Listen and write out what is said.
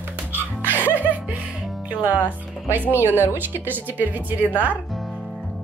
Класс. Возьми ее на ручки, ты же теперь ветеринар.